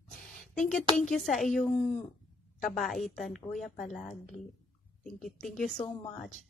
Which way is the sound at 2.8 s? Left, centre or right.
Centre.